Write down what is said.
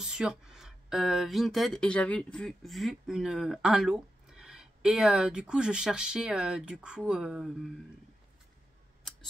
Sur Vinted et j'avais vu un lot. Et du coup, je cherchais du coup.